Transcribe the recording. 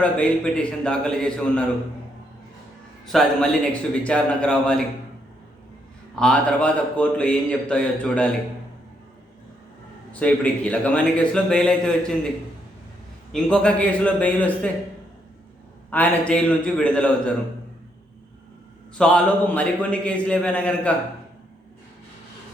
Bail petition దాఖలు చేసి ఉన్నారు. సో అది మళ్ళీ నెక్స్ట్ విచారణకు రావాలి. ఆ తర్వాత కోర్టులో ఏం చెప్తాయో చూడాలి. సో ఇప్పుడు ఈ కీలకమైన కేసులో బెయిల్ అయితే వచ్చింది. ఇంకొక కేసులో బెయిల్ వస్తే ఆయన జైలు నుంచి విడుదలవుతారు. సో ఆలోపు మరికొన్ని కేసులు ఏమైనా కనుక.